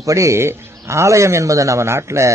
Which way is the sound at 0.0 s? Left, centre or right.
Right.